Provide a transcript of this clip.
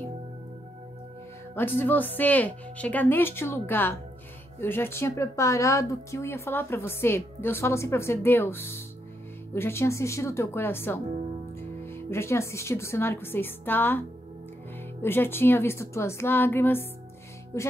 Antes de você chegar neste lugar, eu já tinha preparado o que eu ia falar para você. Deus fala assim para você: Deus, eu já tinha assistido o teu coração. Eu já tinha assistido o cenário que você está. Eu já tinha visto tuas lágrimas. Eu já